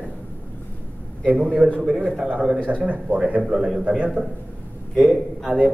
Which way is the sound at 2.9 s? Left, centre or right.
Right.